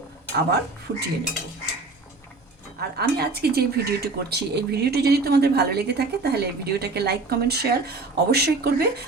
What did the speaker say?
আবার ফুটিয়ে নেব। আর আমি আজকে যে ভিডিওটি করছি, এই ভিডিওটি যদি তোমাদের ভালো লেগে থাকে তাহলে এই ভিডিওটাকে like, comment, share অবশ্যই করবে।